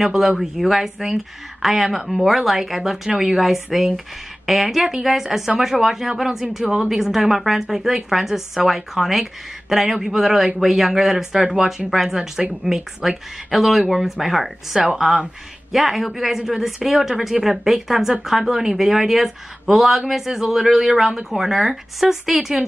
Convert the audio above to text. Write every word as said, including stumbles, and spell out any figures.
Know below who you guys think I am more like. I'd love to know what you guys think. And yeah, thank you guys so much for watching. I hope I don't seem too old because I'm talking about Friends, but I feel like Friends is so iconic that I know people that are like way younger that have started watching Friends, and that just like makes like it literally warms my heart. So um yeah, I hope you guys enjoyed this video. Don't forget to give it a big thumbs up, comment below any video ideas. Vlogmas is literally around the corner, so stay tuned.